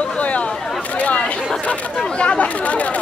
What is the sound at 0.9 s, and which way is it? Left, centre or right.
Chatter, left.